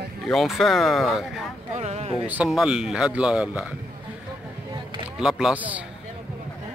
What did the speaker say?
Et enfin وصلنا لهاد la place.